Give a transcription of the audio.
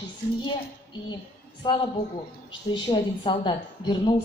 Семье. И слава Богу, что еще один солдат вернулся.